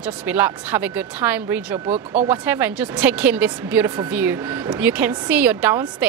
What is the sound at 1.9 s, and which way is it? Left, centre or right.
Speech, right.